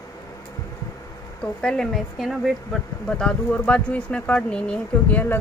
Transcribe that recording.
तो पहले मैं इसके ना विड्थ बता दूँ, और बाजू इसमें काटनी नहीं है क्योंकि अलग।